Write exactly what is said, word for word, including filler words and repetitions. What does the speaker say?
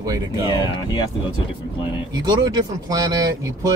Way to go. Yeah, he has to go to a different planet. You go to a different planet, you put